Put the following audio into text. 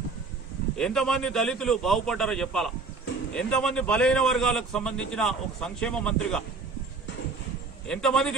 ఎంతమంది దళితులు బాగుపడ్డారో చెప్పాలా? ఎంతమంది బలహీన వర్గాలకు సంబంధించిన ఒక సంక్షేమ మంత్రిగా ఎంతమంది?